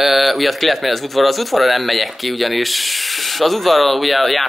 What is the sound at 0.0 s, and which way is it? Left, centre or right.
Speech, centre.